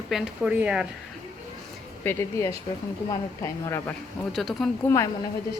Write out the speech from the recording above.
Pant পরিয়ে আর পেটে দিয়ে আসবো। এখন ঘুমানোর টাইম ওর আবার। ও যতক্ষণ ঘুমায় মনে হয় যে।